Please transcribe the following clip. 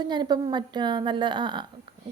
ഞാനിപ്പം മറ്റ് നല്ല.